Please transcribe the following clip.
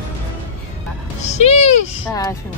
Sheesh.